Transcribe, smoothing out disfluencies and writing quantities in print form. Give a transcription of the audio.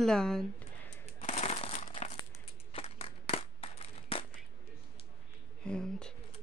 Land. And.